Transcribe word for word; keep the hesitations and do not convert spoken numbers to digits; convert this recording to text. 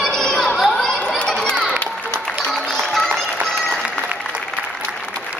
を応援するんだから。